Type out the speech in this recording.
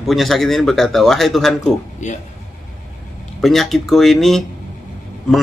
Punya sakit ini berkata, wahai Tuhanku, penyakitku ini.